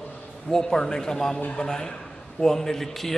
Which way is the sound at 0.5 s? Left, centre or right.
Centre.